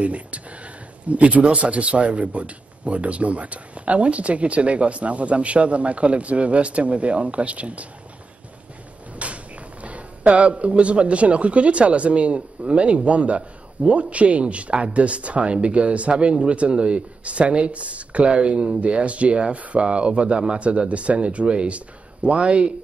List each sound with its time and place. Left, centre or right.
0.0 s speech: right
9.1 s speech: right